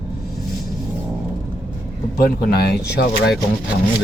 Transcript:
เพื่อนๆคนไหนชอบอะไรของถัง